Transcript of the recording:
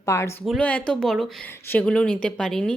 পার্সগুলো এত বড়, সেগুলো নিতে পারিনি।